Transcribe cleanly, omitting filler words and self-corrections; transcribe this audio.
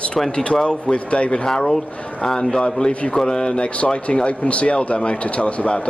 2012 with David Harrold, and I believe you've got an exciting OpenCL demo to tell us about,